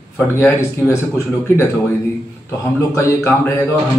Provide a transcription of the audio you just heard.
फट गया है, जिसकी वजह से कुछ लोग की डेथ हो गई थी। तो हम लोग का ये काम रहेगा और हम।